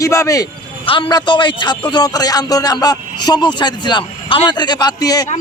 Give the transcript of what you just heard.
কিভাবে আমরা তো এই ছাত্র জনতার এই আন্দোলনে আমরা সম্মুখ সারিতে ছিলাম, আমাদেরকে বাদ দিয়ে।